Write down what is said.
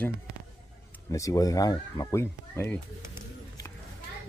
Let's see what they have. McQueen, maybe.